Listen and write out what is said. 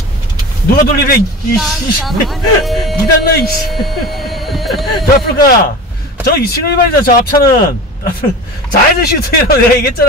누가 돌리래, 이단나, 이씨. 저 앞으로 가. 저 신호위반이다, 저 앞차는. 좌회전 슈트라고 내가 얘기했잖아.